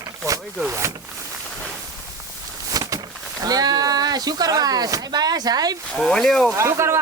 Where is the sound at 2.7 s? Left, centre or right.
Right.